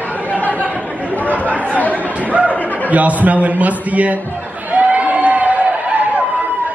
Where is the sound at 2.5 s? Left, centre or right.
Left.